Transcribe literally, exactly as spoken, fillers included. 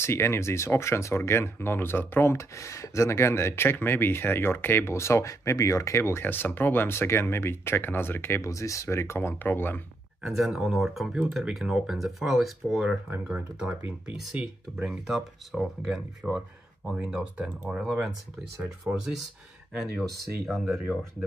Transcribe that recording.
See any of these options, or again none of that prompt, then again uh, check maybe uh, your cable. So maybe your cable has some problems. Again, maybe check another cable. This is very common problem. And then on our computer we can open the file explorer. I'm going to type in P C to bring it up. So again, if you are on Windows ten or eleven, simply search for this, and you'll see under your